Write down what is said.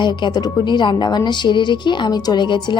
হোক, এতটুকুনি রান্নাবান্না সেরে রেখে আমি চলে গেছিলাম।